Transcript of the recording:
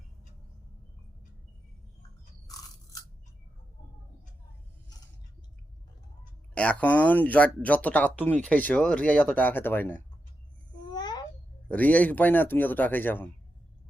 এখন যত টাকা তুমি খেয়েছো, রিয়া যত টাকা খেতে পারি না, রিয়াই পাই না তুমি যত টাকা খেয়েছো এখন।